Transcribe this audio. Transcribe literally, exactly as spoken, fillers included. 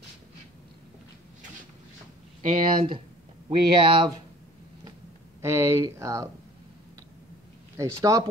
And we have a, uh, a stop.